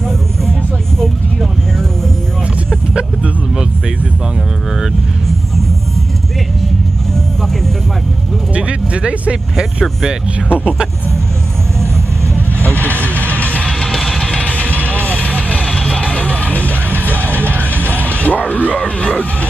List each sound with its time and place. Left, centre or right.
8.5 s speech: right
12.7 s music: right
13.4 s music: left
14.2 s vehicle: left
16.0 s music: left
16.9 s music: right
17.9 s a sound: left